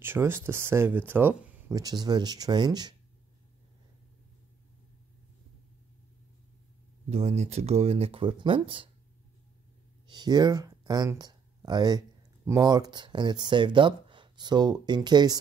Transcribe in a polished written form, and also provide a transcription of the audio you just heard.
Choice to save it up, which is very strange. Do I need to go in equipment? Here, and I marked and it's saved up. So in case